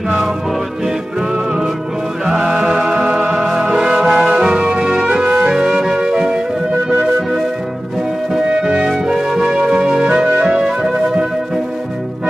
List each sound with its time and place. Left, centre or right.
2.4 s music: centre
5.5 s music: centre
8.5 s music: centre
9.1 s music: centre